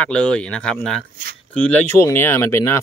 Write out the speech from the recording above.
เลยนะครับนะคือแล้วช่วงนี้มันเป็นหน้า